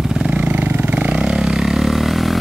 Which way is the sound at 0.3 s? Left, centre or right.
Right.